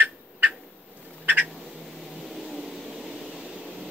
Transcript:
(no speech)